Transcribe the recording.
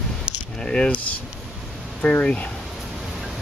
And it is very